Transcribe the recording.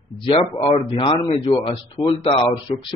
जप और ध्यान में जो स्थूलता और सूक्ष्म।